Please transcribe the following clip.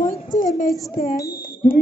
Point to MH 10.